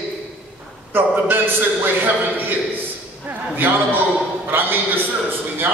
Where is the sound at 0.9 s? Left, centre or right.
Right.